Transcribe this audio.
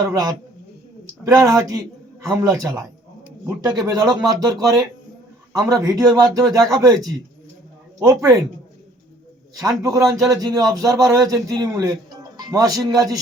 প্রাণঘাতী হামলা চালায়, ভুট্টাকে বেধড়ক মারধর করে। আমরা ভিডিওর মাধ্যমে দেখা পেয়েছি ওপেন শানপুকুর অঞ্চলে যিনি অবজারভার হয়েছেন তৃণমূলের মহসিন গাজী।